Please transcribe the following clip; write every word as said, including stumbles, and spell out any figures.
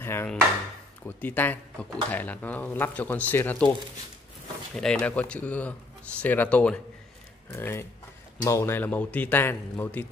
Hàng của Titan và cụ thể là nó lắp cho con Cerato. Thì đây nó có chữ Cerato này. Đấy. Màu này là màu titan, màu titan.